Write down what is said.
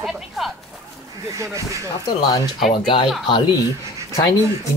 After lunch, our guide Ali kindly